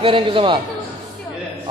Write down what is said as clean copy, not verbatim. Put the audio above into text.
Aferin kızıma.